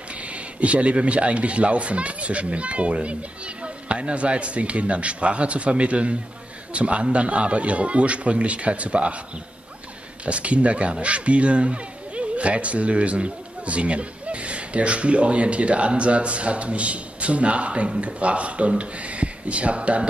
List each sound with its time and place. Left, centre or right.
0.1 s a man's voice: right
10.2 s a man's voice: right